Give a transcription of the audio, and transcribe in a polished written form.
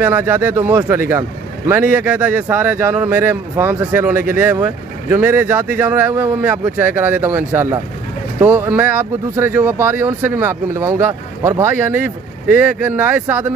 आना चाहते हैं तो मोस्ट welcome. मैंने ये कहता ये सारे जानवर मेरे फार्म से सेल होने के लिए हुए, जो मेरे जाती जानवर आए हुए हैं वो मैं आपको चेक करा देता हूँ इंशाअल्लाह। तो मैं आपको दूसरे जो व्यापारी हैं उनसे भी मैं आपको मिलवाऊंगा। और भाई हनीफ एक नाइस आदमी।